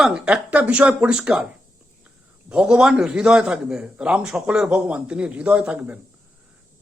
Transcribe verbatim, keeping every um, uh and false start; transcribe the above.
একটা বিষয় পরিষ্কার, ভগবান হৃদয় থাকবে, রাম সকলের ভগবান, তিনি হৃদয় থাকবেন।